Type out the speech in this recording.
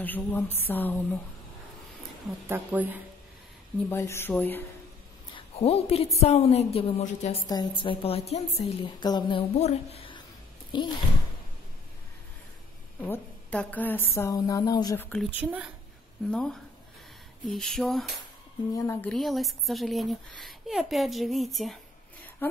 Покажу вам сауну. Вот такой небольшой холл перед сауной, где вы можете оставить свои полотенца или головные уборы. И вот такая сауна. Она уже включена, но еще не нагрелась, к сожалению. И опять же, видите,